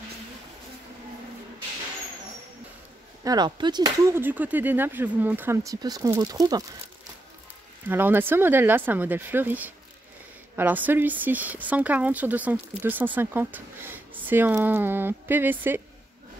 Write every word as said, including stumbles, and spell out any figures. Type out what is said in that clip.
Alors, petit tour du côté des nappes, je vais vous montrer un petit peu ce qu'on retrouve. Alors, on a ce modèle-là, c'est un modèle fleuri. Alors, celui-ci, cent quarante sur deux cents, deux cent cinquante, c'est en P V C.